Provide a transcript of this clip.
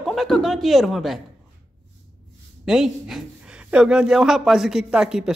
Como é que eu ganho dinheiro, Roberto? Hein? Eu ganho dinheiro, é um rapaz aqui que tá aqui, pessoal.